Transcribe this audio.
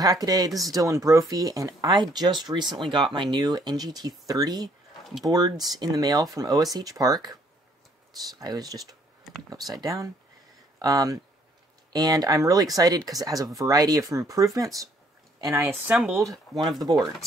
Hackaday, this is Dylan Brophy, and I just recently got my new NGT30 boards in the mail from OSHPark. I was just upside down. And I'm really excited because it has a variety of improvements, and I assembled one of the boards.